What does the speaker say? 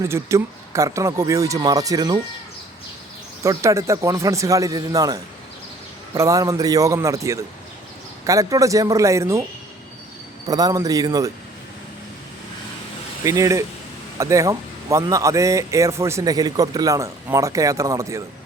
ചുറ്റും കർട്ടനൊക്കെ ഉപയോഗിച്ച് മറച്ചിരുന്നു. തൊട്ടടുത്ത കോൺഫറൻസ് ഹാളിലിരുന്നാണ് പ്രധാനമന്ത്രി യോഗം നടത്തിയത്. കലക്ടറുടെ ചേംബറിലായിരുന്നു പ്രധാനമന്ത്രി ഇരുന്നത്. പിന്നീട് അദ്ദേഹം വന്ന അതേ എയർഫോഴ്സിന്റെ ഹെലികോപ്റ്ററിലാണ് മടക്കയാത്ര നടത്തിയത്.